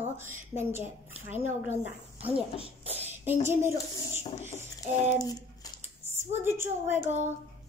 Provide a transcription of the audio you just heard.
Będzie fajne oglądanie, ponieważ będziemy robić słodyczowego.